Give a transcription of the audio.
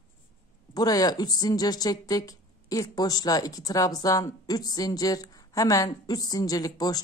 Buraya 3 zincir çektik. İlk boşluğa 2 trabzan, 3 zincir, hemen 3 zincirlik boşluğa.